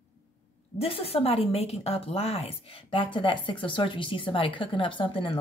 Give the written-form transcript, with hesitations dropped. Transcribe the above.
This is somebody making up lies. Back to that Six of Swords, where you see somebody cooking up something in the